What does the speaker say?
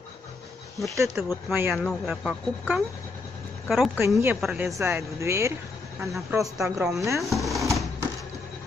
Вот это вот моя новая покупка. Коробка не пролезает в дверь. Она просто огромная.